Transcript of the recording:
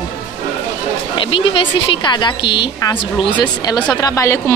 É bem diversificada aqui as blusas. Ela só trabalha com